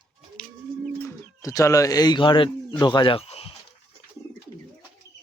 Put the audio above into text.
তো চলো এই ঘরে ঢোকা যাক।